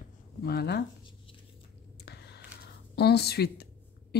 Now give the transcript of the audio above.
Voilà. Ensuite,